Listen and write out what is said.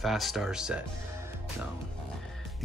Fast Star set. So.